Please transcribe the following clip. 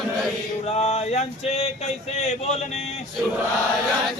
शिवरायांचे कैसे बोलणे.